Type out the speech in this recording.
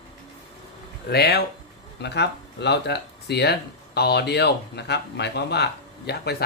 แล้วนะครับเราจะเสียต่อเดียวนะครับ หมายความว่ายักไป